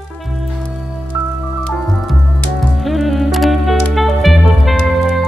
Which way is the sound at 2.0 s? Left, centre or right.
Centre.